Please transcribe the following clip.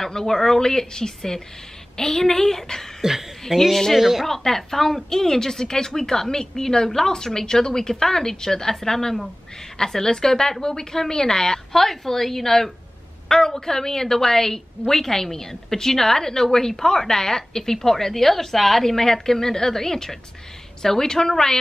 Don't know where Earl is. She said, Annette, you should have brought that phone in just in case we got me, you know, lost from each other. We could find each other. I said, I know, Mom. I said, let's go back to where we come in at. Hopefully, you know, Earl will come in the way we came in. But, you know, I didn't know where he parked at. If he parked at the other side, he may have to come in the other entrance. So we turned around.